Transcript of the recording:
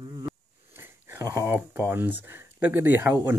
Oh, Bonds. Look at the houting.